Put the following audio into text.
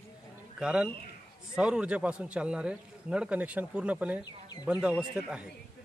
कारण सौर ऊर्जेपासून चालणारे नळ कनेक्शन पूर्णपणे बंद अवस्थेत आहे.